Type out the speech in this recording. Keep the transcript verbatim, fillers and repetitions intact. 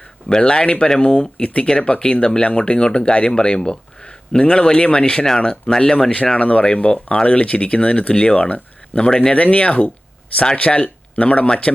വെള്ളായണി പരമുവും ഇത്തിക്കര പക്കിയും തമ്മിൽ അങ്ങോട്ടും ഇങ്ങോട്ടും കാര്യം പറയുമ്പോൾ, നിങ്ങൾ വലിയ മനുഷ്യനാണ്, നല്ല മനുഷ്യനാണെന്ന് പറയുമ്പോൾ ആളുകൾ ചിരിക്കുന്നതിന് തുല്യമാണ്. നമ്മുടെ നെതന്യാഹു സാക്ഷാൽ നമ്മുടെ മച്ചം.